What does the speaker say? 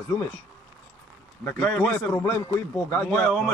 Razumeš? Na kraju I to je problem koji pogađa.